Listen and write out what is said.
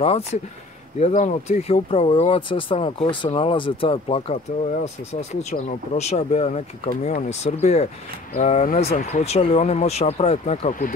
Pravci. Jedan od tih je upravo i ova cesta na kojoj se nalazi taj plakat. Evo, ja sam sad slučajno prošao, bio je neki kamion iz Srbije. Ne znam hoće li oni moći napraviti nekakvu